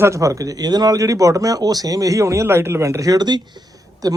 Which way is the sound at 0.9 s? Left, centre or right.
Right.